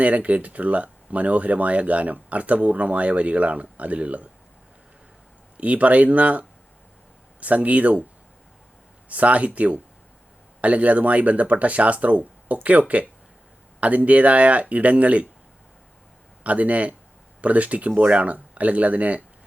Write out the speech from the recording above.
നേരം കേട്ടിട്ടുള്ള മനോഹരമായ ഗാനം, അർത്ഥപൂർണമായ വരികളാണ് അതിലുള്ളത്. ഈ പറയുന്ന സംഗീതവും സാഹിത്യവും അല്ലെങ്കിൽ അതുമായി ബന്ധപ്പെട്ട ശാസ്ത്രവും ഒക്കെ അതിന്റേതായ ഇടങ്ങളിൽ അതിനെ പ്രതിഷ്ഠിക്കുമ്പോഴാണ്, അല്ലെങ്കിൽ അതിനെ